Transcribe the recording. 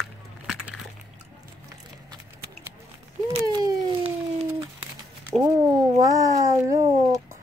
Yay! Oh, wow, look.